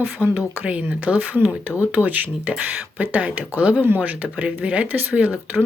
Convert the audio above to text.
Фонду України, телефонуйте, уточнюйте, питайте, коли ви можете, перевіряйте свою електронну.